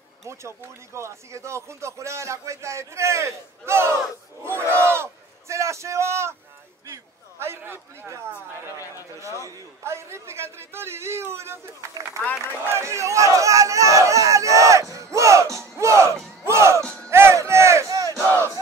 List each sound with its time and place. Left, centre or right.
0.3 s speech: right
4.5 s a sound: right
8.6 s speech: left
9.4 s a man's voice: right
12.2 s a man's voice: left
12.6 s speech: right
15.1 s music: right
16.8 s music: centre
17.1 s music: right
17.8 s battle cry: right
18.2 s battle cry: right